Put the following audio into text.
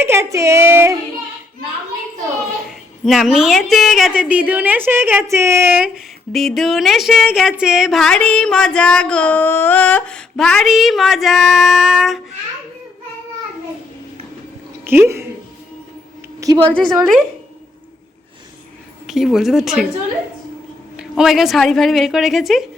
গেছে, নামিয়েছে গেছে, দিদুন এসে গেছে, দিদুন এসে গেছে, ভারী মজা গো, ভারী মজা। কি কি বলছিস বলি? কি বলছিস তো ঠিক। ও মাই গড, শাড়ি ফাড়ি বের করে রেখেছি।